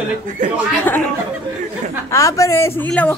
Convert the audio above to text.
Ah, pero decilo vos.